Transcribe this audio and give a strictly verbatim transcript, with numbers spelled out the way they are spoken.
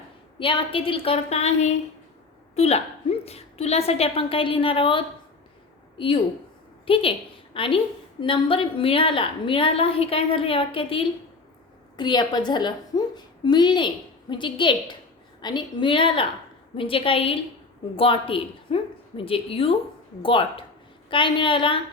या वाक्यातील कर्ता आहे तुला. हं? तुलासाठी आपण काय लिहिणार आहोत? यू. ठीक आहे. आणि नंबर मिळाला, मिळाला हे काय झालं या वाक्यातील? क्रियापद झालं. हं? मिळणे म्हणजे गेट आणि मिळाला म्हणजे काय येईल? गॉट येईल. हं? म्हणजे you got. काय मिळाला?